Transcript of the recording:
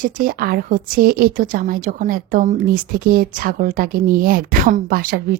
এসেছে। আর হচ্ছে এই তো জামাই যখন একদম নিচ থেকে ছাগলটাকে নিয়ে একদম বাসার।